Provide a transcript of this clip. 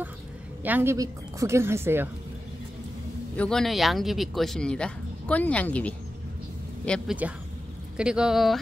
양귀비 구경하세요. 요거는 양귀비 꽃입니다. 꽃 양귀비. 예쁘죠? 그리고.